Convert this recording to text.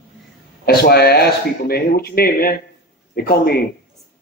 That's why I ask people, man, hey, what's your name, man? They call me.